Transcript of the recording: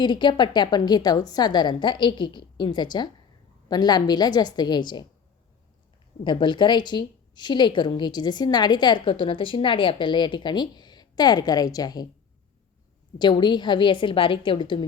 तिरक्या पट्ट्या आपण घेत आहोत साधारणतः 1-1 इंचाच्या, पण लांबीला जास्त घ्यायचे. डबल करायची, शिलाई करून घ्यायची. जशी नाडी तयार करतो ना तशी नाडी आपल्याला या ठिकाणी तयार करायची आहे. जेवढी हवी असेल बारीक तेवढी तुम्ही.